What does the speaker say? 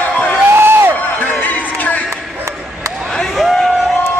That eats cake.